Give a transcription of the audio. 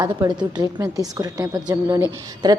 బాధపడుతూ ట్రీట్మెంట్ తీసుకున్న నేపథ్యంలోనే తన